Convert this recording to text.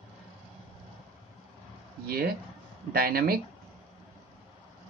ये डायनामिक।